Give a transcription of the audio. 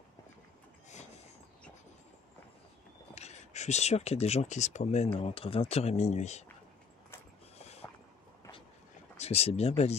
Je suis sûr qu'il y a des gens qui se promènent entre 20h et minuit. Parce que c'est bien balisé.